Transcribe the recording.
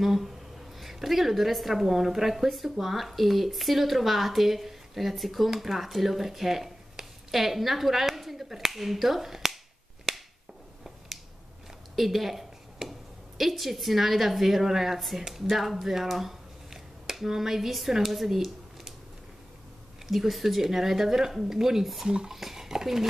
A parte che l'odore è strabuono, però è questo qua e se lo trovate, ragazzi, compratelo perché è naturale al 100% ed è eccezionale davvero, ragazzi, davvero. Non ho mai visto una cosa di questo genere, è davvero buonissimo. Quindi.